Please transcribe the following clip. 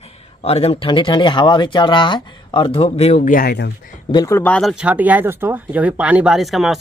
और एकदम ठंडी ठंडी हवा भी चल रहा है और धूप भी उग गया है एकदम बिल्कुल, बादल छट गया है दोस्तों। जो भी पानी बारिश का मौसम।